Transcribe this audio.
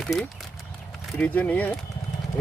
এটি ফ্রিজে নিয়ে।